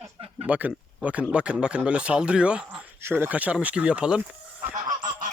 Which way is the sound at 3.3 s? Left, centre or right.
Right.